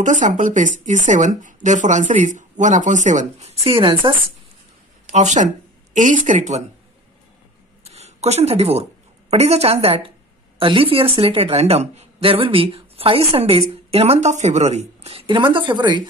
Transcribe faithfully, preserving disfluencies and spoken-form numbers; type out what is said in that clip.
Total sample space is seven. Therefore answer is one upon seven. See in answers. Option A is correct one. Question thirty-four. What is the chance that a leap year selected random, there will be five Sundays in a month of February? In a month of February,